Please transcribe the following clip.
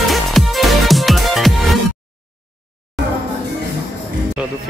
Så du.